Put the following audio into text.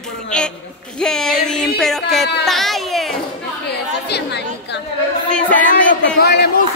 Kevin, pero qué talle. Es que eso sí es marica. Sinceramente.